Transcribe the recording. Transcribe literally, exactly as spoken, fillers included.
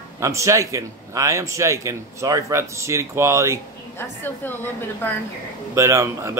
I'm shaking. I am shaking. Sorry for the shitty quality. I still feel a little bit of burn. But um,